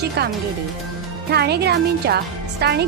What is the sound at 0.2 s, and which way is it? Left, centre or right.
Speech, right.